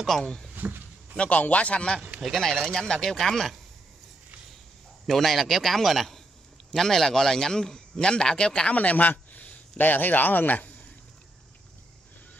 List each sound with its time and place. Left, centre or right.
0.1 s a man's voice: centre
0.6 s speech: right
1.1 s a man's voice: left
2.3 s a man's voice: centre
5.0 s a man's voice: centre; by 8.7 s left
8.7 s a sound: left
9.8 s speech: left